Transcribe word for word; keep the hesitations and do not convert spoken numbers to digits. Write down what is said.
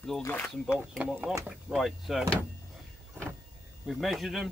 With all nuts and bolts and whatnot. Right, so we've measured them.